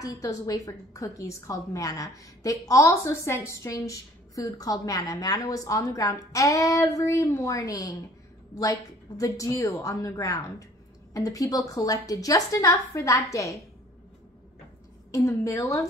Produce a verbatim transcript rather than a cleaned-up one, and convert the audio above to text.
To eat those wafer cookies called manna. They also sent strange food called manna. Manna was on the ground every morning, like the dew on the ground. And the people collected just enough for that day. In the middle of